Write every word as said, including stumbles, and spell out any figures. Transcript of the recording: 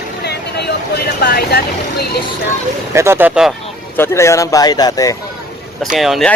Po na yan, tinayuan po nilang bahay. Dati pong village siya. Ito, to, to. So, tinayo ng bahay dati. Tapos ngayon, ay,